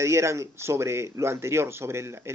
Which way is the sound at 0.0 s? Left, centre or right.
Right.